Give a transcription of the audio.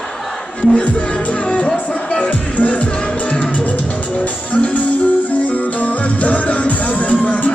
Oh, somebody.